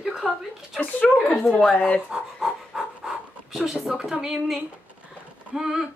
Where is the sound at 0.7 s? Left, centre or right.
Left.